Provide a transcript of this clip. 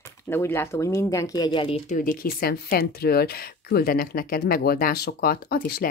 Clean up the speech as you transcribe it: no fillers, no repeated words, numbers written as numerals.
De úgy látom, hogy mindenki egyenlítődik, hiszen fentről küldenek neked megoldásokat. Az is lehet,